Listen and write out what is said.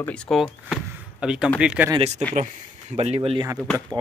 इसको अभी कंप्लीट कर रहे हैं। देख सकते हो पूरा बल्ली बल्ली यहाँ पे पूरा।